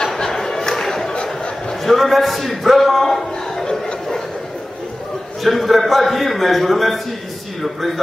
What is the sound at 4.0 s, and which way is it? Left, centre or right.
Chuckle, centre.